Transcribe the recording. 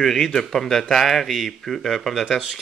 Purée de pommes de terre et pommes de terre sucrées.